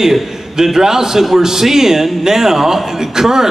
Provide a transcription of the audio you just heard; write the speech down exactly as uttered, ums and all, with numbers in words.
You, the droughts that we're seeing now, currently,